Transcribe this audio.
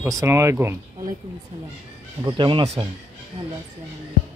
আসসালামু আলাইকুম। ওয়ালাইকুম আসসালাম। আপু কেমন আছেন? ভালো আছি আলহামদুলিল্লাহ।